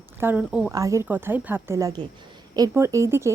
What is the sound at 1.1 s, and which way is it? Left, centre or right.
A woman's voice, right.